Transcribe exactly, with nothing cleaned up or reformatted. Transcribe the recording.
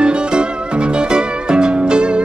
(no speech)